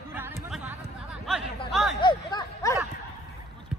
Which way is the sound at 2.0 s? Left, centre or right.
Centre.